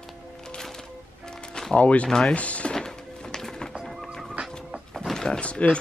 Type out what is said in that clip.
Always nice. That's it.